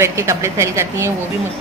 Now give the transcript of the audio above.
बैठ के कपड़े सेल करती हैं, वो भी मुझसे।